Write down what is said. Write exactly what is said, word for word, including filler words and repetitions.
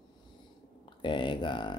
Kể cả.